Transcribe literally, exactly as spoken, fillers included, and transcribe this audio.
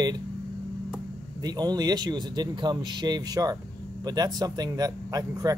The only issue is it didn't come shaved sharp, but that's something that I can correct.